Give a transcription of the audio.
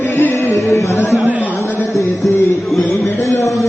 మనసును మాలగ చేసి నీ మెడలో.